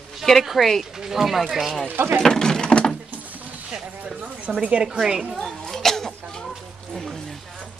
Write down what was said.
Get a crate. Oh my God. Okay. Somebody get a crate.